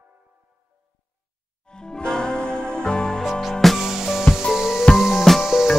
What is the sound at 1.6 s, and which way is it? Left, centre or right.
Music, left.